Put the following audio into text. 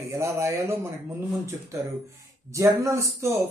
ఎలా రాయాలో మనకి ముందు ముందు చెప్తారు. జర్నల్స్తో.